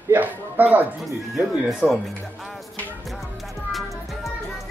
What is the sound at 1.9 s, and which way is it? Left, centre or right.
Speech, centre.